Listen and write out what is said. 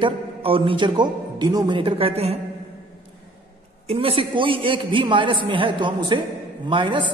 और नीचर को डिनोमिनेटर कहते हैं। इनमें से कोई एक भी माइनस में है तो हम उसे माइनस।